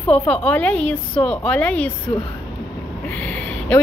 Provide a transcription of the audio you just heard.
Fofa, olha isso, olha isso. Eu